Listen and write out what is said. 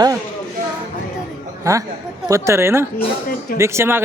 हा, पत्तर आहे ना? भिक्षा माग.